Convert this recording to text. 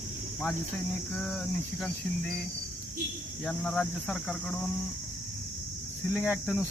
माजी सैनिक निशिकांत शिंदे यांना राज्य सरकारकडून सिलिंग ॲक्टनुसार.